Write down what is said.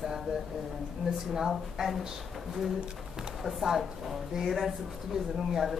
Nacional antes de passado, ou da herança portuguesa, nomeadamente.